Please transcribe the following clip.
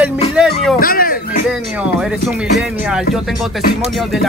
El milenio. El milenio, eres un millennial. Yo tengo testimonios de la